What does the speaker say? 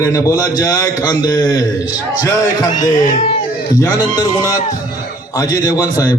बोला जय खानदेश. जय खानदेश. यानंतर गुणात अजय देवगण साहेब.